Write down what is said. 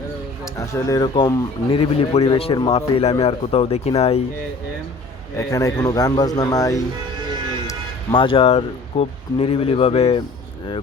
আসলে এরকম নিরিবিলি পরিবেশের মাহফিল আমি আর কোথাও দেখি নাই। এখানে কোনো গান বাজনা নাই, মাজার খুব নিরিবিলিভাবে।